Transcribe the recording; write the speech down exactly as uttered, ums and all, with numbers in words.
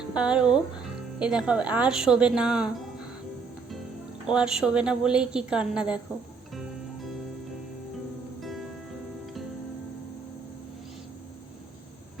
আর ও এ দেখো আর শোবে না, ও আর শোবে না বলেই কি কান্না দেখো।